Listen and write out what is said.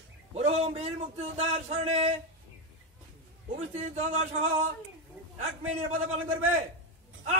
মরহুম বীর মুক্তিযোদ্ধার স্মরণে উপস্থিত জনতা সহ 1 মিনিট নিরাপত্তা পালন করবে।